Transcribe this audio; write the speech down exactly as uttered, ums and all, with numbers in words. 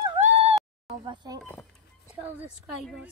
I think. twelve subscribers.